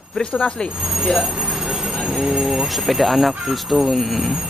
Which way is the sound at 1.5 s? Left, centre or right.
Centre.